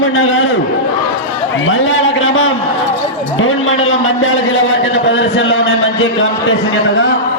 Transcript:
గారు, మల్యాల గ్రామం, డోన్ మండలం, నంద్యాల జిల్లా వారి ప్రదర్శనలో ఉన్నాయి. మంచి కాంపిటీషన్ జతగా.